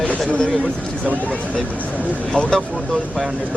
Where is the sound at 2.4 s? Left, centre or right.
Left.